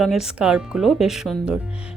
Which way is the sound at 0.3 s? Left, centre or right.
Centre.